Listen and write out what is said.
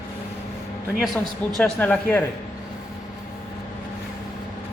To nie są współczesne lakiery.